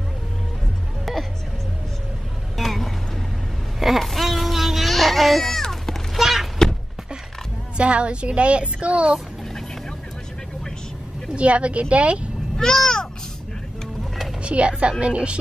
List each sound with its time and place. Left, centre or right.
1.1 s music: centre
2.5 s vehicle: centre
4.0 s baby cry: centre
6.1 s a sound: centre
7.7 s a woman's voice: right
11.3 s a woman's voice: right
12.5 s a sound: centre
14.4 s a woman's voice: right